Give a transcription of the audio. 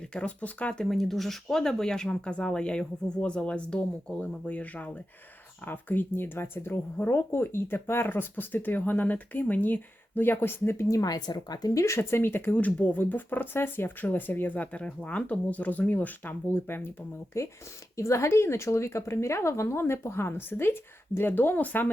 Розпускати мені дуже шкода, бо я ж вам казала, я його вивозила з дому, коли ми виїжджали в квітні 22-го року, і тепер розпустити його на нитки мені, ну, якось не піднімається рука. Тим більше, це мій такий учбовий був процес, я вчилася в'язати реглан, тому зрозуміло, що там були певні помилки. І взагалі на чоловіка приміряла, воно непогано сидить для дому саме.